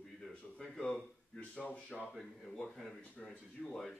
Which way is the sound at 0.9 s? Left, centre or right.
Centre.